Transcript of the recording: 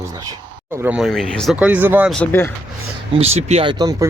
Znać. Dobra, moi mili, zlokalizowałem sobie mój CPI ton.